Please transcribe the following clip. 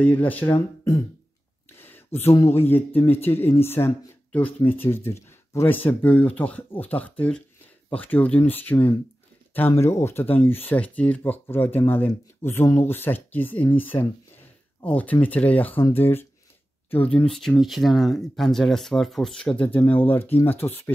Yerləşirəm. Uzunluğu 7 metr, eni isə 4 metrdir. Bura isə böyük otaqdır. Bax, gördüyünüz kimi təmiri ortadan yüksəkdir. Bax, bura deməli uzunluğu 8, eni isə 6 metrə yaxındır. Gördüyünüz kimi 2 dənə pəncərəsi var. Fortuşkada demək olar. Qiyməti 35.